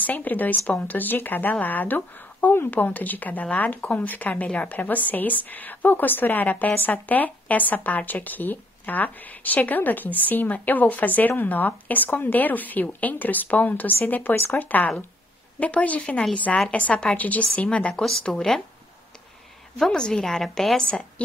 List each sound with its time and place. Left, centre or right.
0.0 s a woman's voice: left
17.6 s a woman's voice: left
19.8 s a woman's voice: centre